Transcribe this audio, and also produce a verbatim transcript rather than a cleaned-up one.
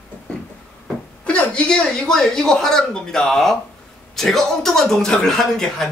그냥 이게 이거에 이거 하라는 겁니다. 제가 엉뚱한 동작을 하는 게 아니에요.